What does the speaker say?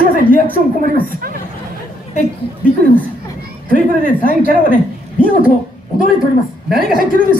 いません、リアクション困ります。びっくりします。ということで、3キャラはね、見事驚いております。何が入ってるんでしょう。